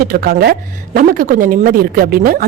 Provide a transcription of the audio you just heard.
இருக்காங்க, நமக்கு கொஞ்சம் நிம்மதி இருக்கு அப்படின்னு.